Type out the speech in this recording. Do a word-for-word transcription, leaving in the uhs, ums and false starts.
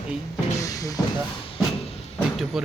এই যে সূর্যটা একটু পরে।